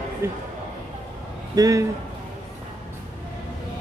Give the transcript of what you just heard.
Di.